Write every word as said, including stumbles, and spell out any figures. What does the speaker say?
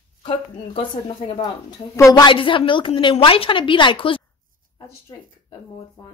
Coke, God said nothing about coconut. But why does it have milk in the name? Why are you trying to be like us? I just drink a more advanced.